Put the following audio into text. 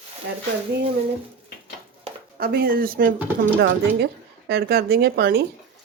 Add कर दी है मैंने। अभी इसमें हम डाल देंगे, ऐड कर देंगे पानी।